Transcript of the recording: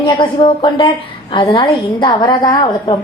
இரண்யகசிபுவை கொன்றார். அதனால இந்த அவராதான் அவளுக்கு ரொம்ப.